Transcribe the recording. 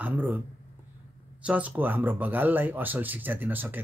हाम्रो चर्चको हाम्रो बगाललाई असल शिक्षा दिन सकेको।